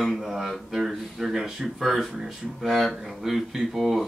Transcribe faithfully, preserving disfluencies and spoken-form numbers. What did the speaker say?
Uh, they're they're gonna shoot first. We're gonna shoot back. We're gonna lose people.